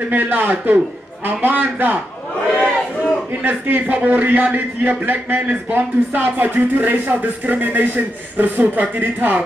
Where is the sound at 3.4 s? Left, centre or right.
Right.